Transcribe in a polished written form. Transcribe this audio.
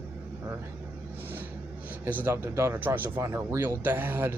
His adopted daughter tries to find her real dad.